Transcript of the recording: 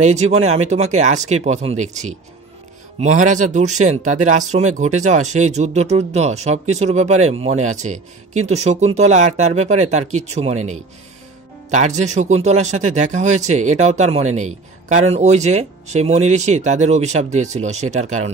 এই জীবনে আমি তোমাকে আজকেই প্রথম দেখছি। মহারাজা দুরসেন তাদের আশ্রমে ঘটে যাওয়া সেই যুদ্ধটুদ্ধ সব কিছুর ব্যাপারে মনে আছে, কিন্তু শকুন্তলা আর তার ব্যাপারে তার কিচ্ছু মনে নেই। তার যে শকুন্তলার সাথে দেখা হয়েছে এটাও তার মনে নেই, কারণ ওই যে সেই মনি ঋষি তাদের অভিশাপ দিয়েছিল সেটার কারণে।